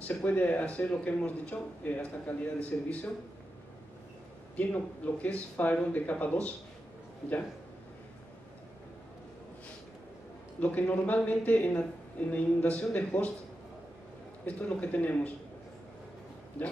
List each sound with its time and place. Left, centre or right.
0.0 s a man's voice: left
4.6 s a man's voice: left
10.6 s a man's voice: left
14.4 s a man's voice: left